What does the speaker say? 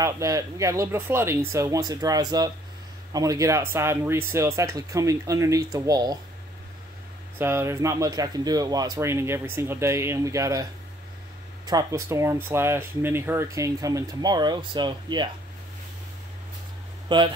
Out that we got a little bit of flooding, so once it dries up, I'm going to get outside and reseal. It's actually coming underneath the wall, so there's not much I can do it while it's raining every single day, and we got a tropical storm slash mini hurricane coming tomorrow, so yeah. But